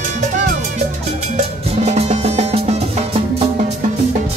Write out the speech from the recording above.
(no speech)